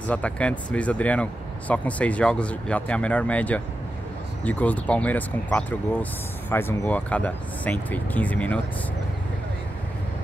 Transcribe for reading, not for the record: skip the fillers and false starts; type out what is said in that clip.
Dos atacantes, Luiz Adriano só com 6 jogos já tem a melhor média de gols do Palmeiras com 4 gols, faz um gol a cada 115 minutos.